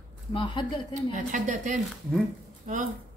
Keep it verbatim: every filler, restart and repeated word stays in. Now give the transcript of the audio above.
ما حدق تاني يعني. هتحدق تاني. مم. آه.